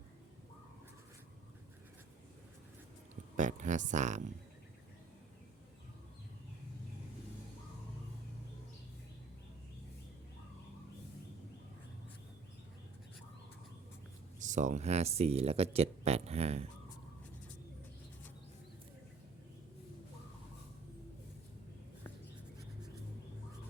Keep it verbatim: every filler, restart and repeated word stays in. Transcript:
แปดห้าสาม สองห้าสี่แล้วก็เจ็ดแปดห้า